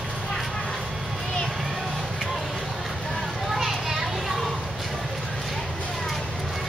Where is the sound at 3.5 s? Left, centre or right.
Centre.